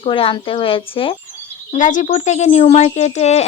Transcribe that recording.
করে আনতে হয়েছে। গাজীপুর থেকে নিউ মার্কেটে।